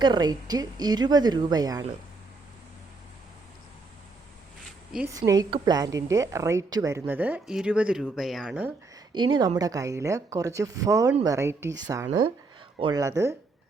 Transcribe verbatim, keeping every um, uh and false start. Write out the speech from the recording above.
Rate ഇരുപത് രൂപയാണ്. ഈ സ്നേക്ക് പ്ലാന്റിന്റെ റേറ്റ് വരുന്നത് ഇരുപത് രൂപയാണ്. ഇനി നമ്മുടെ കയ്യിൽ കുറച്ച് ഫേൺ വെറൈറ്റീസാണ് ഉള്ളത്.